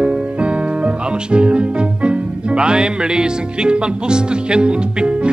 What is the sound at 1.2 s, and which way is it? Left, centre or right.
Speech, right.